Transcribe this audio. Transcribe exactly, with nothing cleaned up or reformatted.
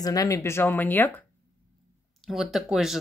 За нами бежал маньяк. Вот такой же.